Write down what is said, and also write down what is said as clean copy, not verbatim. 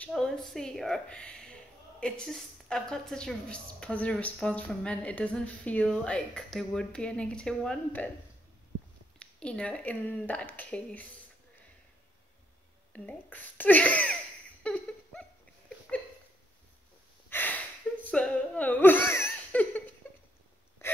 Jealousy or it's just, I've got such a positive response from men. It doesn't feel like there would be a negative one, but you know, in that case, next. So,